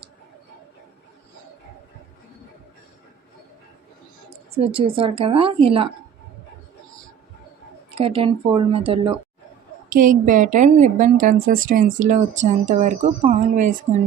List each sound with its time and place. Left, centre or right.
4.5 s a woman's voice: centre
7.9 s a woman's voice: centre